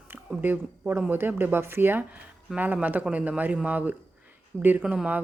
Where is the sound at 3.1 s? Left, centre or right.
Right.